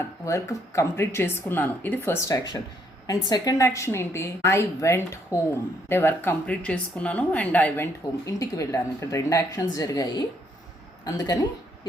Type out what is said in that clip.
Work complete చేసుకున్నాను, ఇది first action. And second action ఏంటి? I went home. అంటే వర్క్ కంప్లీట్ చేసుకున్నాను and I went home, ఇంటికి వెళ్ళాను. ఇక్కడ రెండు యాక్షన్స్ జరిగాయి, అందుకని.